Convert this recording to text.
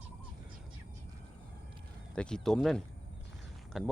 แต่ขี้ตมนั่น